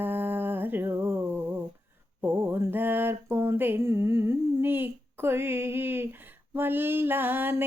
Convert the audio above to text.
போந்தார் பூந்தென்னிக்குள் வல்லானை.